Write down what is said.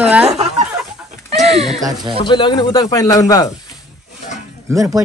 तपाईँले अघि नै उताको पानी लाउनु भयो। मेरो।